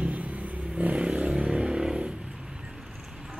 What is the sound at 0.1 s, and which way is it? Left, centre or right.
Vehicle, right.